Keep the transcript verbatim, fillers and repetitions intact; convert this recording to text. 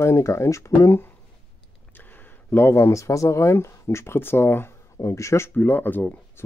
Reiniger einsprühen, lauwarmes Wasser rein, ein Spritzer äh, Geschirrspüler, also so.